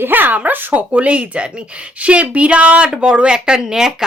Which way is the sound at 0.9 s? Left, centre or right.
Right.